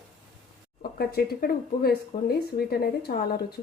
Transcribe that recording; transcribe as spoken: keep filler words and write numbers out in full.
ఒక చిటికెడు ఉప్పు వేసుకోండి. స్వీట్ అనేది చాలా రుచి.